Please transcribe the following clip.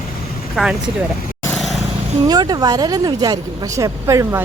കാണിച്ചിട്ട് വരാം. ഇങ്ങോട്ട് വരലെന്ന് വിചാരിക്കും, പക്ഷെ എപ്പോഴും.